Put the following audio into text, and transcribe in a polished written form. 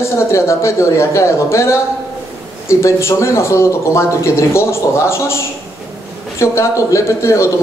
4,35 οριακά εδώ πέρα, υπερυψωμένο αυτό εδώ το κομμάτι το κεντρικό στο δάσος. Πιο κάτω βλέπετε ότι το